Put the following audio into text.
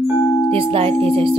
This light is a